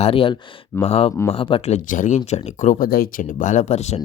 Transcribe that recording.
కార్యాలు మా పట్ల జరిగించండి, కృప దయచండి, బలపరచండి.